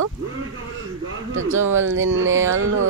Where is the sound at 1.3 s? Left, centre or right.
Right.